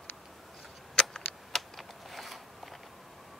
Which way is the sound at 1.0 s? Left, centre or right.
Centre.